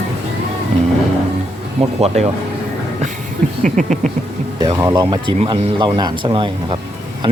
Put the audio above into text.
หมดขวดได้ก่อ เดี๋ยวเราลองมาจิ้มอันเหล้าน่านสักหน่อยนะครับ อัน